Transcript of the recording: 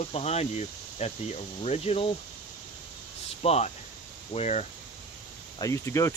Look behind you at the original spot where I used to go